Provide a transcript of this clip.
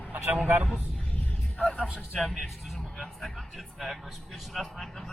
A czemu garbus? Ale zawsze chciałem mieć, szczerze mówiąc, tak od dziecka jakoś. Pierwszy raz pamiętam.